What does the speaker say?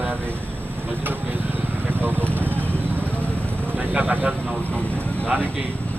50 మధ్యలో కేసులు డిటెక్ట్ అవుతున్నాయి. సో ఇంకా తగ్గాల్సిన అవసరం ఉంది. దానికి.